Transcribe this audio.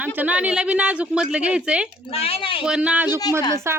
आमच्या नानीला बी नाजूक मधलं घ्यायचंय. नाही नाही. पण नाजूक मधलं.